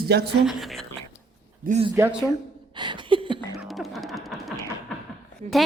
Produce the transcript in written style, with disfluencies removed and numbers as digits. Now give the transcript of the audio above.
Jackson. This is Jackson.